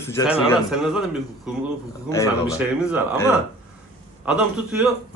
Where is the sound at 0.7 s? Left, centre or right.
Centre.